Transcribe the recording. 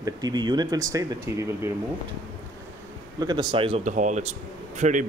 The TV unit will stay, the TV will be removed. Look at the size of the hall, it's pretty